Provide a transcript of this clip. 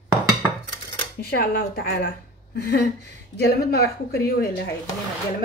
Insha Allahu tacaala. Jalamad maa wax ku kariyo lahayd.